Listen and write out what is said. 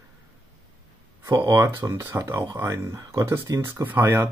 vor Ort und hat auch einen Gottesdienst gefeiert.